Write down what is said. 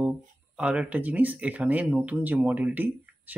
আর একটা জিনিস, এখানে নতুন যে মডেলটি।